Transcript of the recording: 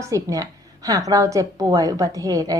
90 เนี่ย หากเราเจ็บป่วยอุบัติเหตุ